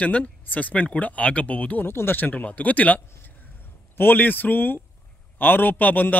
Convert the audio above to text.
Chandan suspend ಕೂಡ ಆಗಬಹುದು ಅನ್ನೋದು ಒಂದಷ್ಟು ಜನರ ಮಾತು. ಗೊತ್ತಿಲ್ಲ, ಪೊಲೀಸರು ಆರೋಪ ಬಂದ.